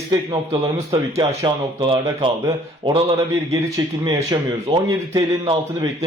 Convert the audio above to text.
Destek noktalarımız tabii ki aşağı noktalarda kaldı. Oralara bir geri çekilme yaşamıyoruz. 17 TL'nin altını beklemiyoruz.